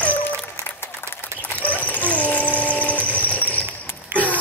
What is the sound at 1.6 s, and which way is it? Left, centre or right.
Sewing machine, left.